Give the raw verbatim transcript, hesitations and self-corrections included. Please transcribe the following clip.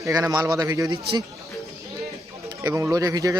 এখানে মাল বাঁধা ভিডিও দিচ্ছি এবং লোডের ভিডিওটা।